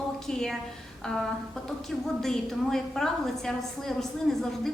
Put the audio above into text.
Потоки води. Тому, як правило, ці рослини завжди.